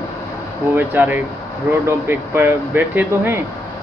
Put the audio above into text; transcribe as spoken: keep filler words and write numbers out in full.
वो बेचारे रोडों पे बैठे तो हैं।